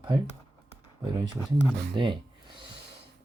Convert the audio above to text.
8 뭐 이런 식으로 생긴 건데.